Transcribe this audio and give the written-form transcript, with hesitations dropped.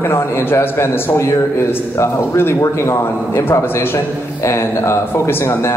On in jazz band this whole year is really working on improvisation and focusing on that.